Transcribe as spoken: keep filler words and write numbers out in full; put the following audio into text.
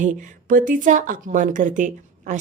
पतीचा अपमान करते.